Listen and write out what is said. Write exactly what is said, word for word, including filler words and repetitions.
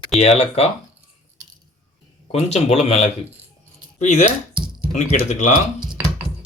ஏலக்காய், கொஞ்சம் போல் மிளகு. இப்போ இதை நுணுக்கி எடுத்துக்கலாம்.